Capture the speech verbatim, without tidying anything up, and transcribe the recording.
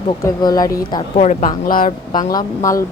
Vocabulary, তারপরে বাংলার বাংলা মাল।